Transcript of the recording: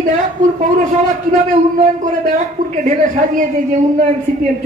ব্যারাকপুর পৌরসভা কিভাবে উন্নয়ন করে ব্যারাকপুরকে ঢেলে সাজিয়েছে, যে উন্নয়ন সিপিএম।